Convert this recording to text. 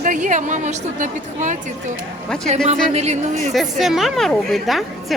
Дає, а мама ж тут на підхваті, то Бачите, хай мама не лінується. Це все мама робить, да? Це